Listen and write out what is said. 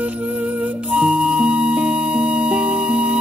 (no speech)